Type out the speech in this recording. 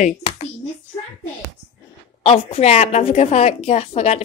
To see Miss Trumpet. Oh crap, I forgot.